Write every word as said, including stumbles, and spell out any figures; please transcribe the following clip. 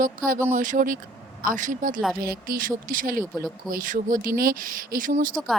রক্ষা এবং ঐশ্বরিক আশীর্বাদ লাভের একটি শক্তিশালী উপলক্ষ। এই শুভ দিনে এই সমস্ত।